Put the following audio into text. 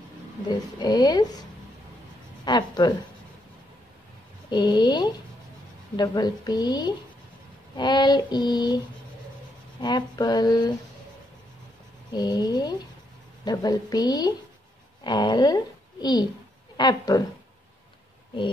This is apple. A double P L E, apple. A double P L E, apple.